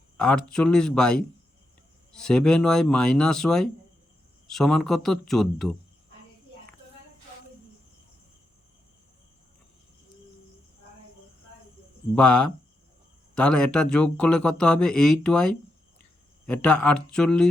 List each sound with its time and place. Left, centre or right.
0.5 s speech: centre
12.2 s speech: left
13.3 s speech: centre